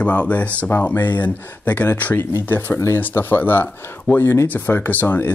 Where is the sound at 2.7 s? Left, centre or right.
Left.